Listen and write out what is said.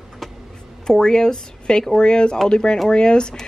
Foreos, fake Oreos, Aldi brand Oreos.